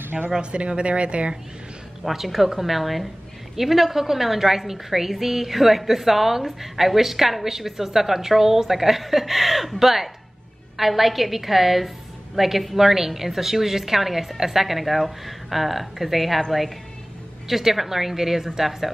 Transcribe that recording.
Have a girl sitting over there right there watching Cocomelon. Even though Cocomelon drives me crazy, like the songs, I kind of wish she was still stuck on Trolls, like, but I like it because like it's learning. And so she was just counting a second ago, because they have like just different learning videos and stuff. So.